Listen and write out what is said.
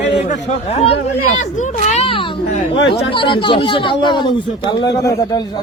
ওই 4টা 48-এ কাল্লা কথা কইছো, কাল্লা কথা।